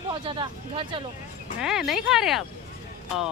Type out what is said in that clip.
बहुत ज्यादा, घर चलो। हैं, नहीं खा रहे आप?